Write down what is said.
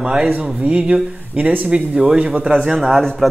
Mais um vídeo e nesse vídeo de hoje eu vou trazer análise para